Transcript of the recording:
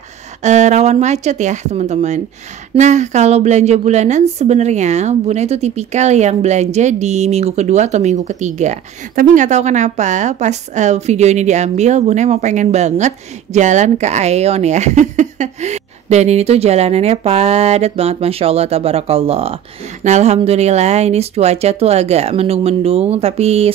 Rawan macet ya teman-teman. Nah, kalau belanja bulanan sebenarnya Bunda itu tipikal yang belanja di minggu kedua atau minggu ketiga. Tapi nggak tahu kenapa pas video ini diambil, Bunda emang pengen banget jalan ke Aeon ya. Dan ini tuh jalanannya padat banget, Masya Allah, tabarakallah. Nah, alhamdulillah ini cuaca tuh agak mendung-mendung, tapi